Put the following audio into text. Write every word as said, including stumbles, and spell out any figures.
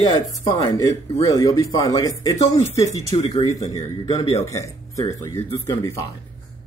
Yeah, it's fine. It really, you'll be fine. Like, it's, it's only fifty-two degrees in here. You're gonna be okay. Seriously, you're just gonna be fine.